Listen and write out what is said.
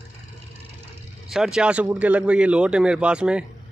450 foot के लगभग ये लोट है मेरे पास में।